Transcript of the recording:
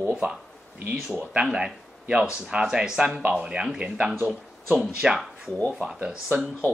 法，理所当然要使他在三宝良田当中种下佛法的深厚。